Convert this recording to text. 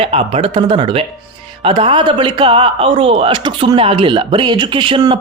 ಆ ಬಡತನದ ನಡುವೆ. ಅದಾದ ಬಳಿಕ ಅವರು ಅಷ್ಟಕ್ಕೆ ಸುಮ್ಮನೆ ಆಗಲಿಲ್ಲ. ಬರೀ ಎಜುಕೇಶನ್.